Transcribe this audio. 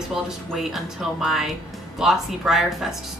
As well just wait until my glossy Breyerfest